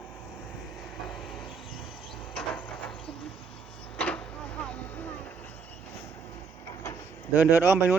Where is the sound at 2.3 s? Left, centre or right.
Centre.